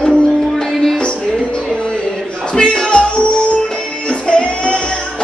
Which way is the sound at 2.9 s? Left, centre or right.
Left.